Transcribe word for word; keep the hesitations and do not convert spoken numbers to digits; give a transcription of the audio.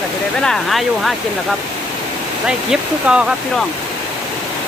ก็จะได้เวลาหาอยู่หากินแล้วครับ ใส่คลิปคือเก่าครับพี่น้อง